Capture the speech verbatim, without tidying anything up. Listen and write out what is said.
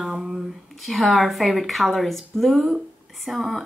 Um, her favorite color is blue, so.